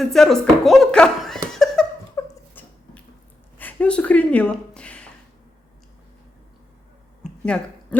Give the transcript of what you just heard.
Ця розпаковка. Я ж охреніла. Як? Ну,